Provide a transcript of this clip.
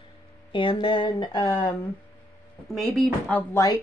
And then maybe a light